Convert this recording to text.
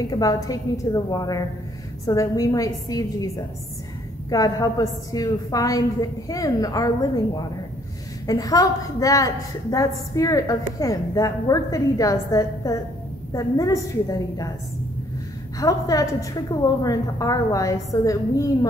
Think about Take Me to the Water so that we might see Jesus. God, help us to find him, our living water, and help that spirit of him, that work that he does, that ministry that he does. Help that to trickle over into our lives so that we might.